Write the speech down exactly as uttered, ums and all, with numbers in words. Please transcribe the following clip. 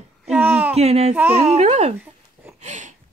Are you gonna some gross?